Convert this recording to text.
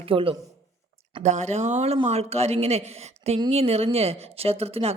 ധാരാളം ആൾക്കാരിങ്ങനെ തിങ്ങി നിറഞ്ഞ് ക്ഷേത്രത്തിനകത്ത്.